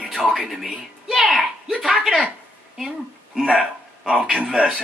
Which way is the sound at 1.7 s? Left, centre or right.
Right.